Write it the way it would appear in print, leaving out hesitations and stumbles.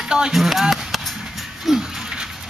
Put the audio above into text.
All you got.